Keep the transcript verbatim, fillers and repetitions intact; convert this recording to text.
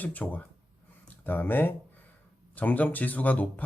조각. 그 다음에 점점 지수가 높아.